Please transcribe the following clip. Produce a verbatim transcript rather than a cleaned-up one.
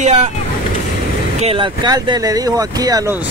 Que el alcalde le dijo aquí a los